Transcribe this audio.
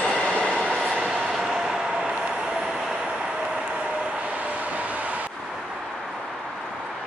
(no speech)